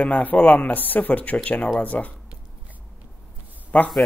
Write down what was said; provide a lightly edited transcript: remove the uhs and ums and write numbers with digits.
Mənfi ola bilməz, 0 kökəni olacaq. Bax belə.